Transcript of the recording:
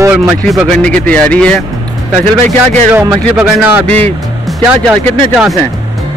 और मछली पकड़ने की तैयारी है। फैसल भाई क्या कह रहे हो, मछली पकड़ना अभी क्या कितने चांस हैं?